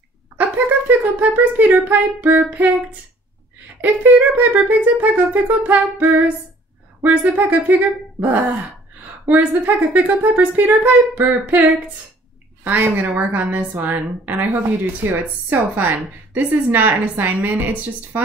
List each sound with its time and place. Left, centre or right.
0.4 s a sound: right
3.8 s a woman's voice: right
7.3 s a woman's voice: right
12.6 s a woman's voice: right